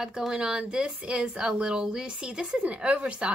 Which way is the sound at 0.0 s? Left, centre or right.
Centre.